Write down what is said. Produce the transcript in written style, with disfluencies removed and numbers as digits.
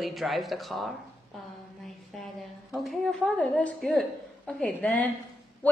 Drive the car? My father. Okay, your father, that's good. Okay, then.